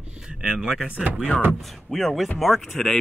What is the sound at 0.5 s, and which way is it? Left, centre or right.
Speech, centre.